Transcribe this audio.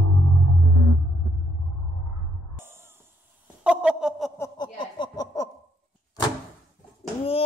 Yes.